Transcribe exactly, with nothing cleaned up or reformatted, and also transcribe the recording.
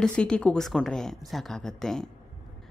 ಸೀಟಿ ಕೂಗಿಸ್ಕೊಂಡ್ರೆ ಸಾಕಾಗತ್ತೆ.